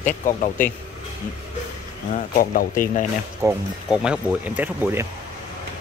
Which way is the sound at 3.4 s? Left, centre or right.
Centre.